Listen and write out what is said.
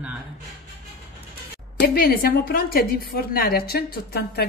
Ebbene, siamo pronti ad infornare a 180